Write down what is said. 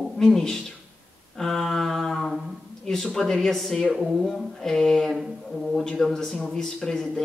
Ministro. Isso poderia ser digamos assim, o vice-presidente.